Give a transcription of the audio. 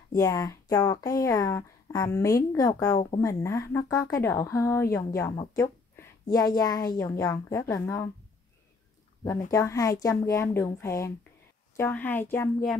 Và cho cái miếng rau câu của mình á, nó có cái độ hơi giòn giòn một chút, dai dai giòn giòn rất là ngon. Rồi mình cho 200g đường phèn, cho 200g.